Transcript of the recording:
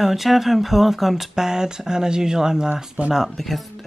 Oh, Jennifer and Paul have gone to bed, and as usual I'm the last one up because